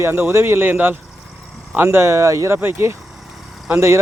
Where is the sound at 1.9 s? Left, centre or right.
Right.